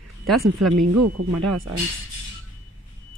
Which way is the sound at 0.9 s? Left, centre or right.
Right.